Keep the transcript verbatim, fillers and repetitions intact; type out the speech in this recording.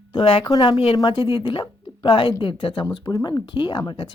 তো এখন আমি এর মাঝে দিয়ে দিলাম প্রায় দেড় চা চামচ পরিমাণ ঘি। আমার কাছে।